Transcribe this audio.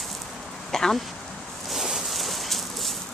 Down.